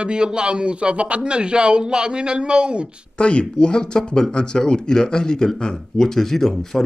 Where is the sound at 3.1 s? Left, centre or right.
Left.